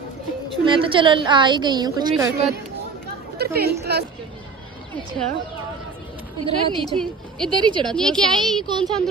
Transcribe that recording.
मैं तो चलो आ ही गई हूँ कुछ करके। अच्छा। इधर नहीं थी, इधर ही चढ़ा था। ये क्या है? ये कौन सा?